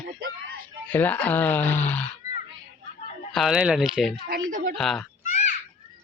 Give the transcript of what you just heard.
એટલે આ લઈ લો નીચે. હા.